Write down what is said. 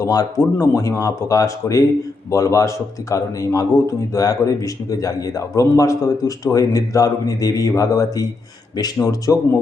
তোমার পূর্ণ মহিমা প্রকাশ করে বলবার শক্তি কারণে মাগো, তুমি দয়া করে বিষ্ণুকে জাগিয়ে দাও। ব্রহ্মাস্তবে তুষ্ট হয়ে নিদ্রারূপিণী দেবী ভগবতী বিষ্ণুর চোখ মুখ।